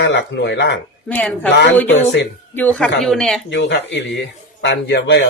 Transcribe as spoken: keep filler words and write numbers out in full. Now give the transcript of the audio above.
หลักหน่วยล่าง แม่นค่ะ ล้าน ปูอยู่ เปอร์เซ็นต์ อยู่คักอยู่เนี่ย อยู่ครับอีหลีปันเหยียบไว้。